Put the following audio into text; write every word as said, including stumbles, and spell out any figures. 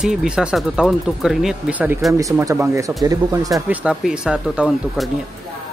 Bisa satu tahun tuker unit, bisa diklaim di semua cabang G-Shop. Jadi bukan di servis, tapi satu tahun tuker unit.